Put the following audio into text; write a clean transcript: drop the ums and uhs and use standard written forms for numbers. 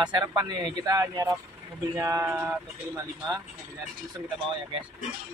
Serepan nih, kita nyerap mobilnya Toki 55, mobilnya langsung kita bawa ya guys.